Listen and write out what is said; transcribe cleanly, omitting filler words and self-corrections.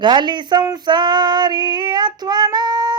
घाली संसारी आठवण.